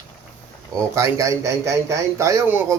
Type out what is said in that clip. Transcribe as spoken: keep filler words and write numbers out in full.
O, kain, kain, kain, kain, kain tayo mga.